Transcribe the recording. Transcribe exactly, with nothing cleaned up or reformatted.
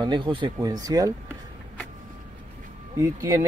Manejo secuencial y tiene.